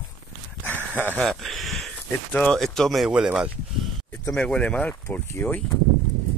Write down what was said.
Esto me huele mal. Esto me huele mal porque hoy